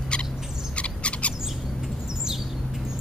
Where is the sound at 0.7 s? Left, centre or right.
Left.